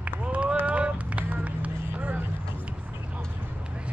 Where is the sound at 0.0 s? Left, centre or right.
Right.